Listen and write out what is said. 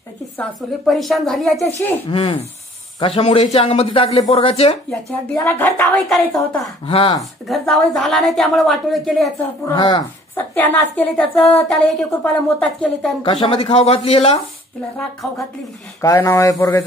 त्याची सासूले परेशान झाली याच्याशी. कशामुळे याच्या अंगामध्ये टाकले पोरगाचे? याला घर जावई करायचा होता. घर जावई झाला नाही, त्यामुळे वाटोळे केले याचं पूर्ण. सत्यानाश केले त्याचं. त्याला एक एक रुपयाला मोताज केले त्यानं. कशामध्ये खाऊ घातली ह्याला? तिला राख खाऊ घातलेली. काय नाव आहे पोरगाचं?